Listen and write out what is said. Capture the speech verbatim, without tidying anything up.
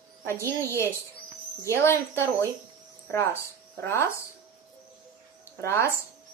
Один есть. Делаем второй. Раз, раз, раз.